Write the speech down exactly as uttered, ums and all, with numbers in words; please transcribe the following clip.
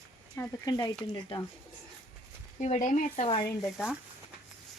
അതൊക്കെ ഉണ്ടായിട്ടുണ്ട് കേട്ടോ. ഇവിടെയും ഏത്തവാഴ ഉണ്ട് കേട്ടോ.